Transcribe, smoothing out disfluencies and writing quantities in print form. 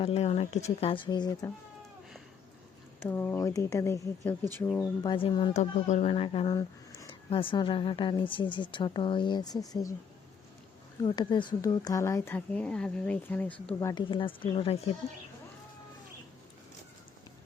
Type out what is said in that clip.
পারলে অনেক কিছু কাজ হয়ে যেত। তো ওই দিকটা দেখে কেউ কিছু বাজে মন্তব্য করবে না, কারণ বাসন রাখাটা নিচে যে ছোটো ইয়ে আছে সেই ওটাতে শুধু থালাই থাকে, আর এখানে শুধু বাটি গ্লাসগুলো রেখে দিই।